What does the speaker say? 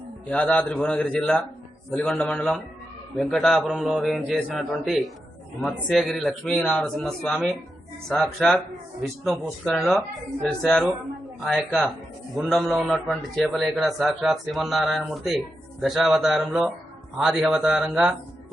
యాదాద్రి భువనగిరి జిల్లా వలిగొండ మండలం వెంకటాపురంలో వేయించేసినటువంటి మత్స్యగిరి లక్ష్మీనరసింహస్వామి సాక్షాత్ విష్ణు పుష్కరిణిలో వెలిశారు. ఆ యొక్క గుండంలో ఉన్నటువంటి చేపలే ఇక్కడ సాక్షాత్ శ్రీమన్నారాయణమూర్తి దశావతారంలో ఆది అవతారంగా.